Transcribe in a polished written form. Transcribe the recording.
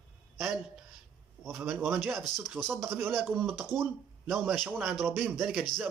قال ومن جاء بالصدق وصدق به أولئك هم المتقون لهم ما يشاءون عند ربهم ذلك جزاء.